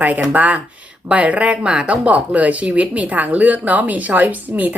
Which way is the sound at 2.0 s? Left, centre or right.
Right.